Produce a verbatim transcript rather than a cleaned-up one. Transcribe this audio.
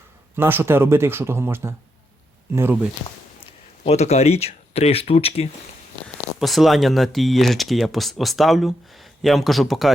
Нащо те робити, якщо того можна не робити? Отака річ, три штучки. Посилання на ті їжачки я пос- оставлю. Я вам кажу, поки.